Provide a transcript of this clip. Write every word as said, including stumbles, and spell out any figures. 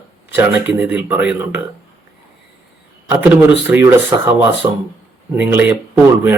ചാണക്യനീതിയിൽ പറയുന്നുണ്ട്. അത്തരമൊരു സ്ത്രീയുടെ സഹവാസം നിങ്ങളെ എപ്പോൾ.